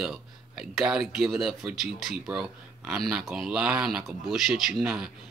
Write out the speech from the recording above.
I gotta give it up for GT, bro. I'm not gonna lie, I'm not gonna bullshit you now.